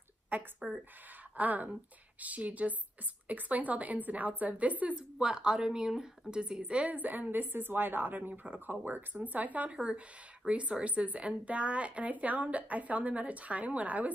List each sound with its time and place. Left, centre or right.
0.3 s a woman's voice: right
5.2 s a woman's voice: centre; by 14.1 s right